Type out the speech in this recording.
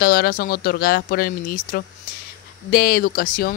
Son otorgadas por el ministro de Educación.